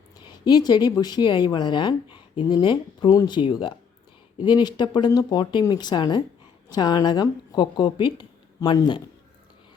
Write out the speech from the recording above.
ഈ ചെടി ബുഷിയായി വളരാൻ ഇതിനെ പ്രൂൺ ചെയ്യുക. ഇതിനിഷ്ടപ്പെടുന്ന പോട്ടിംഗ് മിക്സാണ് ചാണകം, കൊക്കോപീറ്റ്, മണ്ണ്.